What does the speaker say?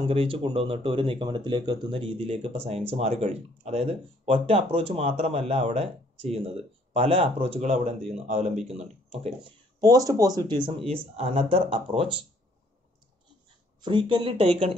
സംഗ്രഹിച്ച് കൊണ്ടുവന്നിട്ട് ഒരു നിഗമനത്തിലേക്ക് എത്തുന്ന രീതിയിലേക്ക് ഇപ്പോൾ സയൻസ് മാറിക്കഴിഞ്ഞു. അതായത് ഒറ്റ അപ്രോച്ച് മാത്രമല്ല അവിടെ ചെയ്യുന്നത്, പല അപ്രോച്ചുകൾ അവിടെ എന്ത് ചെയ്യുന്നു, അവലംബിക്കുന്നുണ്ട്. Okay, post positivism is another approach frequently taken.